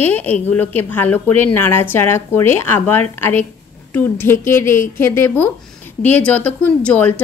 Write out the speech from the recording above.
এগুলোকে ভালো করে নাড়াচাড়া করে আবার আরেকটু ঢেকে রেখে দেব। দিয়ে যতক্ষণ জলটা